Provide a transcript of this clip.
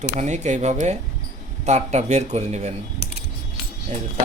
একটুখানি এইভাবে তারটা বের করে নেবেন। এই যে।